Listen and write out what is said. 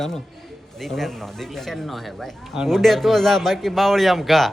આનો? દીપેનનો, દીપેન. નો હે ભાઈ. ઉડે તો જા, બાકી બાવળી આમ ઘા.